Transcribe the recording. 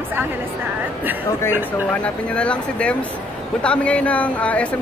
Sa Angeles lahat. Okay, so hanapin niyo na lang si Dems. Punta kami ngayon ng SM.